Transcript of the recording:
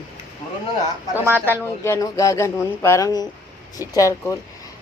Marunong nga. Tumatalon dyan, oh, gaganon. Parang si Charcoal.